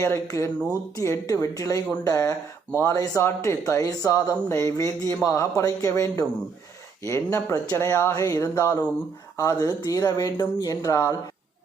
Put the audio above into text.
108 வெற்றிலை கொண்ட மாலை சாற்றி தயிர் சாதம் நைவேத்தியமாக படைக்க வேண்டும். என்ன பிரச்சனையாக இருந்தாலும் அது தீர வேண்டும் என்றால்.